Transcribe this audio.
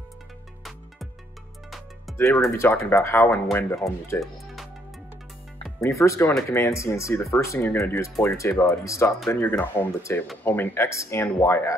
Today we're going to be talking about how and when to home your table. When you first go into CommandCNC, the first thing you're going to do is pull your table out e-stop, then you're going to home the table, homing X and Y